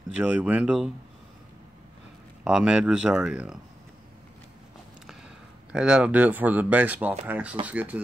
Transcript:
Joey Wendle, Amed Rosario. Okay, that'll do it for the baseball packs. Let's get to